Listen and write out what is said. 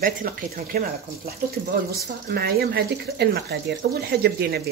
نقيتهم كما راكم تلاحظوا. تبعوا الوصفة معايا مع ذكر المقادير. أول حاجة بدينا بها.